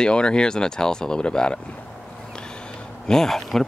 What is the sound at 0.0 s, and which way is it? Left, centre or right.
Speech, centre.